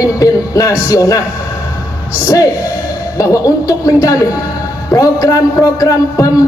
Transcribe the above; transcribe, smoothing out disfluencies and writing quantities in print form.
Pemimpin nasional. C. Bahwa untuk menjamin program-program.